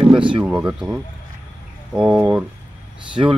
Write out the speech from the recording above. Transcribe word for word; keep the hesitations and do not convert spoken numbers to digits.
मैं शिव भगत हूँ और शिव।